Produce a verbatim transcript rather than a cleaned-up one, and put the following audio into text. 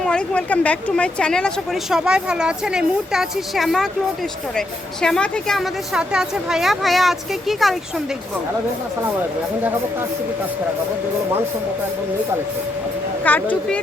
আলাইকুম, welcome back to my channel. আশা করি সবাই ভালো আছেন। এই মুহূর্তে আছি শ্যামা ক্লথ স্টোরে। শ্যামা থেকে আমাদের সাথে আছে ভাইয়া। ভাইয়া, আজকে কি কালেকশন দেখবো? হ্যালো ভিউয়ার্স, আসসালামু আলাইকুম। এখন দেখাবো কারচুপি কাজ করা কাপড়, যেগুলো মানসম্মত, একদম নিউ কালেকশন। কারচুপির।